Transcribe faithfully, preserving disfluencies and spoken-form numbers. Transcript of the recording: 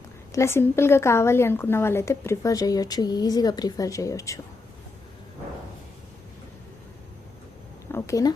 ఇట్లా సింపుల్గా కావాలి అనుకున్న వాళ్ళైతే ప్రిఫర్ చేయొచ్చు, ఈజీగా ప్రిఫర్ చేయొచ్చు. ఓకేనా?